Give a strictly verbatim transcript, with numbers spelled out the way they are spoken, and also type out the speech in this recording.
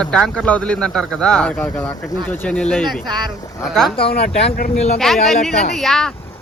ట్యాంకర్లో వదిలిందంటారు కదా. కాదు కాదు కాదు, అక్కడి నుంచి వచ్చే నీళ్ళే ఇవి. సార్. అట్లంతా ఉన్న ట్యాంకర్ నీళ్ళంతా యా లెక్క. Tanker నీళ్ళంటే yeah.